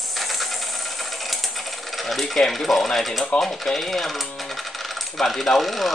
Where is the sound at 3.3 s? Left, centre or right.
Centre.